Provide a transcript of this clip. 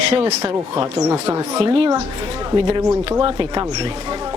Рішили стару хату, у нас вона вціліла, відремонтувати і там жити.